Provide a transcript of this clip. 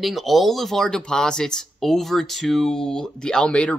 All of our deposits over to the Alameda.